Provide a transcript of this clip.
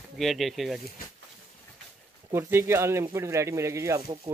ये देखिएगा जी, कुर्ती की अनलिमिटेड वैरायटी मिलेगी जी आपको।